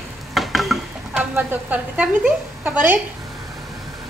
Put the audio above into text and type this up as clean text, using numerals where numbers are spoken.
Amma tokko argitan miti ka bareedu.